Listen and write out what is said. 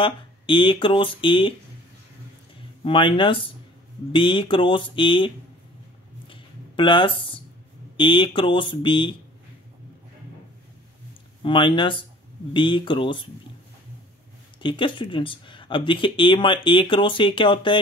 A cross A minus B cross A plus A cross B minus B cross B। ठीक है students, अब देखिए ए cross ए क्या होता है?